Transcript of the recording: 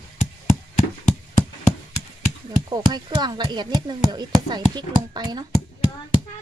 เดี๋ยวโขลกให้เครื่องละเอียดนิดนึงเดี๋ยวอีทจะใส่พริกลงไปเนาะ